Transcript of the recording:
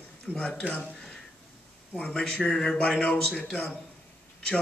But I want to make sure everybody knows that Chuck.